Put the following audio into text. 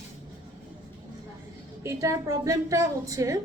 এটার প্রবলেমটা হচ্ছে।